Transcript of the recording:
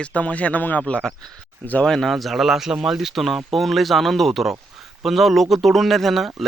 हेच तमाशा आहे ना मग आपला. जेव्हा आहे ना झाडाला असला माल दिसतो ना, पाहून लईच आनंद होतो राव. पण जेव्हा लोक तोडून नेते ना.